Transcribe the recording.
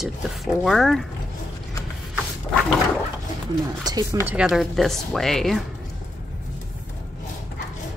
Did before. Okay, I'm gonna tape them together this way.